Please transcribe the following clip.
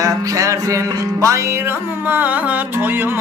Sebäpkär sen baýramyma, toýuma.